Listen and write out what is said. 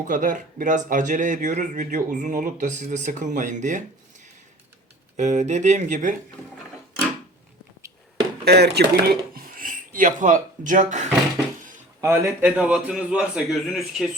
Bu kadar. Biraz acele ediyoruz. Video uzun olup da siz de sıkılmayın diye. Dediğim gibi eğer ki bunu yapacak alet edevatınız varsa, gözünüz kesiyor.